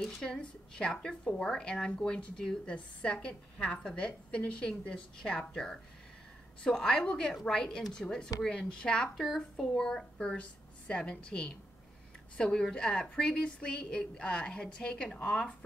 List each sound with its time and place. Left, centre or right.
0.0 s a woman's voice: centre
9.1 s a woman's voice: centre
9.8 s a woman's voice: centre